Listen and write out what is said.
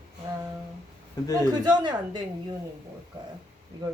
아. 근데 그럼 그 전에 안 된 이유는 뭘까요? 이걸.